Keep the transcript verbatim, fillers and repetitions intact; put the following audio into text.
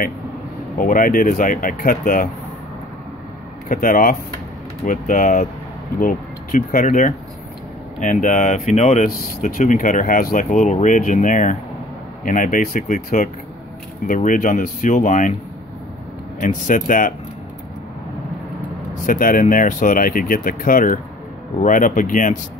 But what I did is I, I cut the cut that off with the little tube cutter there. And uh, if you notice, the tubing cutter has like a little ridge in there, and I basically took the ridge on this fuel line and set that set that in there so that I could get the cutter right up against.